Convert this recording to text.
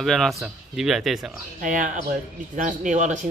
欲按怎算？你欲内底算啊？系啊，啊无你知影你我都。